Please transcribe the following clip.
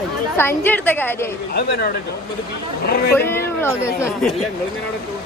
സഞ്ചി എടുത്ത കാര്യായി. Full vloggers.